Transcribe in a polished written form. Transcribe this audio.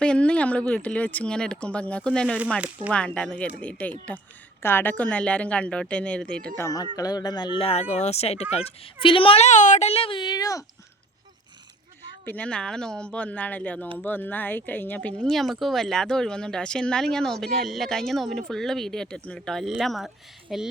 അപ്പോൾ എന്ന് നമ്മൾ വീട്ടിൽ വെച്ച് ഇങ്ങനെ എടുക്കുമ്പോൾ നിങ്ങൾക്കും തന്നെ ഒരു മടുപ്പ് വേണ്ടെന്ന് കരുതിയിട്ടേ കേട്ടോ. കാടൊക്കെ ഒന്ന് എല്ലാവരും കണ്ടോട്ടെ എന്ന് കരുതിയിട്ട് കേട്ടോ. മക്കൾ ഇവിടെ നല്ല ആഘോഷമായിട്ട് കളിച്ചു. ഫിലിമോളെ ഓടല്ലേ വീഴും. പിന്നെ നാളെ നോമ്പ് ഒന്നാണല്ലോ. നോമ്പ് ഒന്നായി കഴിഞ്ഞാൽ പിന്നെ ഇനി നമുക്ക് വല്ലാതെ ഒഴിവൊന്നുണ്ട്. പക്ഷെ എന്നാലും ഞാൻ നോമ്പിന് കഴിഞ്ഞ നോമ്പിന് ഫുള്ള് വീഡിയോ ഇട്ടിട്ടുണ്ട് കേട്ടോ. എല്ലാ.